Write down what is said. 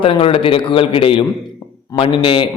പ്രവർത്തനങ്ങളുടെ തിരക്കുകൾക്കിടയിലും മണ്ണിനെ